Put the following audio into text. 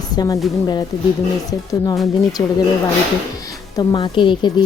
এসছে আমার দিদুন বেড়াতে, দিদুন এসছে, তো ননদিনী চলে যাবে বাড়িতে, তো মাকে রেখে দিয়ে।